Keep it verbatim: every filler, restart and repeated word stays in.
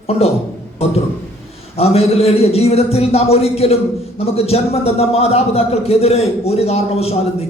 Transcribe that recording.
ഉണ്ടോ? സ്തോത്രം. ആ മേഖലയിലെ ജീവിതത്തിൽ നാം ഒരിക്കലും നമുക്ക് ജന്മം തന്ന മാതാപിതാക്കൾക്കെതിരെ ഒരു കാരണവശാലും.